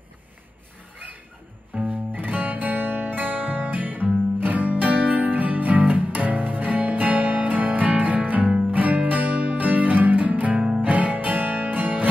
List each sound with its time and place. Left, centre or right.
1.9 s music: right